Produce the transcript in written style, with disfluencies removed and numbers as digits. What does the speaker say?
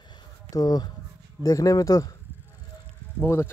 तो देखने में तो बहुत अच्छा।